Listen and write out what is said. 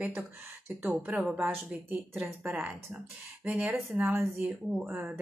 Će to upravo baš biti transparentno. Venera se nalazi u